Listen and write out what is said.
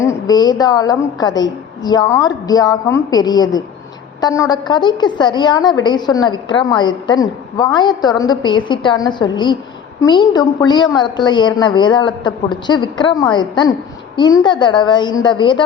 வேதாளம் கதை. யார் தியாகம் பெரியது? தன்னோட கதைக்கு சரியான விடை சொன்ன விக்ரமாதித்தன் வாயை திறந்து பேசிட்டான்னு சொல்லி மீண்டும் புளிய மரத்தில் ஏறின வேதாளத்தை பிடிச்சி விக்ரமாதித்தன் இந்த தடவை இந்த வேதாள.